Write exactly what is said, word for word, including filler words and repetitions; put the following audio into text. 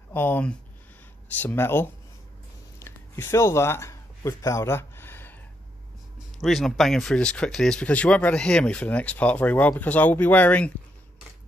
On some metal. You fill that with powder. The reason I'm banging through this quickly is because you won't be able to hear me for the next part very well, because I will be wearing